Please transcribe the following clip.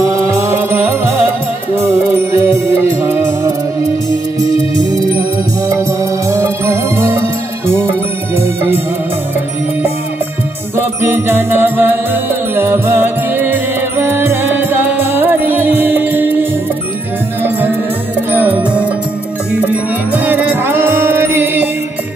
Madhav Kunj Bihari. Radha Madhav Kunj Bihari. Gopi Jan Vallabh Girivardhari. Jan Vallabh Girivardhari.